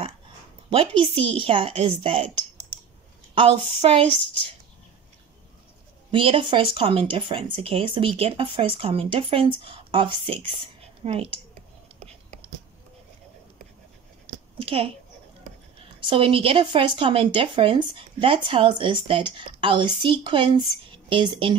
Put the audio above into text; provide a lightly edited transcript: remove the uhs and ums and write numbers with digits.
What we see here is that we get a first common difference, okay? So we get a first common difference of 6, right? Okay. So when we get a first common difference, that tells us that our sequence is in